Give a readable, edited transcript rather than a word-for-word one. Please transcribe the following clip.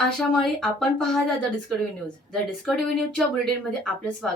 आशा माळी, आपण पाहता the Discovery news. The discovery न्यूजच्या बुलेटिनमध्ये आपलं स्वागत.